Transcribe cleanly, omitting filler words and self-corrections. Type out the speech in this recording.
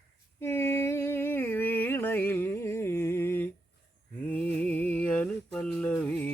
ഈ വീണയിൽ നീ അനുപല്ലവി.